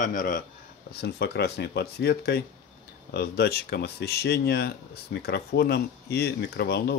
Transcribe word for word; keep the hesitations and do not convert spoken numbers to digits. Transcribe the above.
Камера с инфракрасной подсветкой, с датчиком освещения, с микрофоном и микроволновой.